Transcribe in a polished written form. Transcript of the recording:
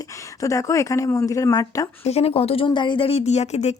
তো দেখো এখানে মন্দিরের মাঠটা, এখানে কতজন দাঁড়িয়ে দাঁড়িয়ে দিয়াকে।